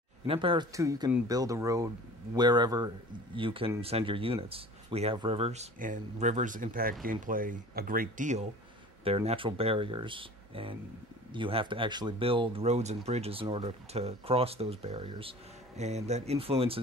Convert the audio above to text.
In Empire Earth 2, you can build a road wherever you can send your units. We have rivers, and rivers impact gameplay a great deal. They're natural barriers, and you have to actually build roads and bridges in order to cross those barriers, and that influences